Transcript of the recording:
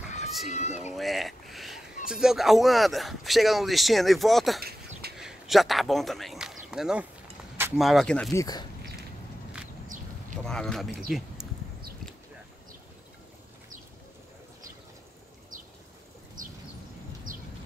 Assim não é. Se o carro anda, chega no destino e volta, já tá bom também, não é não? Uma água aqui na bica. Toma água na bica aqui.